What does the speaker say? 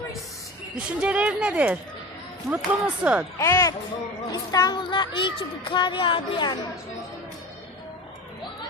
Düşüncelerin nedir? Mutlu musun? Evet. İstanbul'da iyi ki bir kar yağdı yani.